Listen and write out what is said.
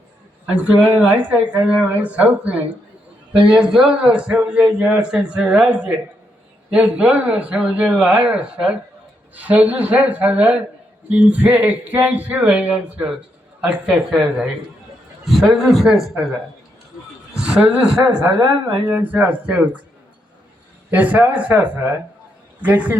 आणि तुम्हाला माहीत आहे का नाही मला ठाऊक नाही, पण या 2 वर्षामध्ये जेव्हा त्यांचं राज्य आहे, या 2 वर्षामध्ये महाराष्ट्रात 67,381 महिलांच्यावर अत्याचार झाले. 67,000, 67,000 महिलांच्या हत्या होती. याचा अर्थ असा, ज्याची